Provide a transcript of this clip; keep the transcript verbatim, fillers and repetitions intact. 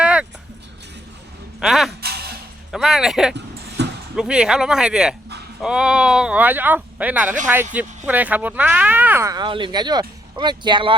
ก อ่ะ จะมากเลย ลูกพี่ครับเรามาให้เตี๋ยโอ้ ขอเอาไปหนาดที่ไทยจิบผู้ใดขับรถมาเอาเล่นกันอยู่มันแขกรอ